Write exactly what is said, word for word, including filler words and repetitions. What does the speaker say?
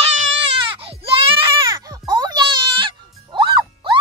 Yeah! Yeah! Oh yeah!